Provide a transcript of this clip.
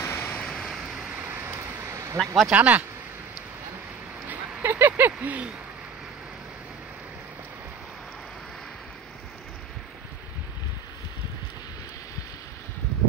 Lạnh quá chán à.